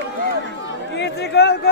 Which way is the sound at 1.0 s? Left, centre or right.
Left.